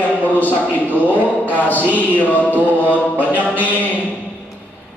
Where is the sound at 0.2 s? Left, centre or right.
Left.